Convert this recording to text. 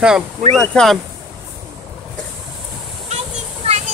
Come, Mila, come.